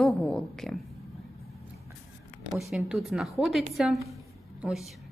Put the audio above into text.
Голки. Ось він тут знаходиться. Ось.